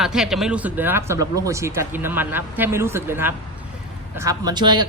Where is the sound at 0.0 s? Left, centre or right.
Centre.